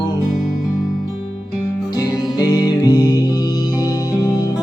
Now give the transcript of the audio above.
တင်နေပြီ။